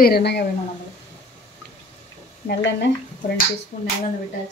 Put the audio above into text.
வேறு என்னங்க வேணும் நம்மளுக்கு? நல்லெண்ணெய் ஒரு 2 டீஸ்பூன் நல்லெண்ணெய் விட்டாச்சு.